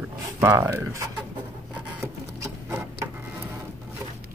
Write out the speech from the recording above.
5.